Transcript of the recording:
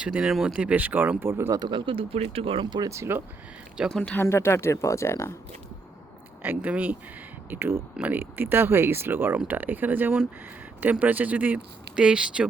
কিছুদিনের মধ্যে বেশ গরম পড়বে। গতকালকে দুপুরে একটু গরম পড়েছিল, যখন ঠান্ডাটা টের পাওয়া যায় না, একদমই একটু মানে তিতা হয়ে গেছিলো গরমটা। এখানে যেমন টেম্পারেচার যদি 23-24।